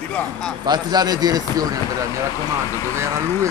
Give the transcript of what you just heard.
Fatti dare le direzioni, Andrea, mi raccomando, dove era lui.